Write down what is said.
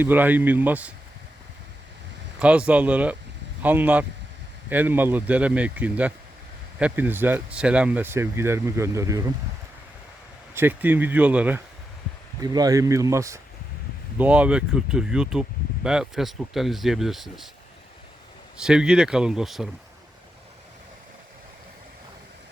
İbrahim Yılmaz, Kaz Dağları, Hanlar, Elmalı Dere mevkiinden hepinize selam ve sevgilerimi gönderiyorum. Çektiğim videoları İbrahim Yılmaz Doğa ve Kültür YouTube ve Facebook'tan izleyebilirsiniz. Sevgiyle kalın dostlarım.